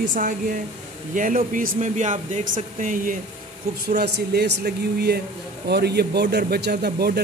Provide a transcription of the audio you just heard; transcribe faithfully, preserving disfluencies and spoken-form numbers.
Piece आ गया है। Yellow piece में भी आप देख सकते हैं ये खूबसूरत सी लेस लगी हुई है और ये बॉर्डर बचा था, बॉर्डर।